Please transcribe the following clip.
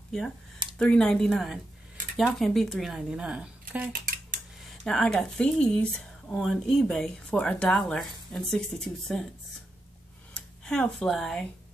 Yeah, $3.99. Y'all can't beat $3.99, okay? Now I got these on eBay for $1.62. How fly.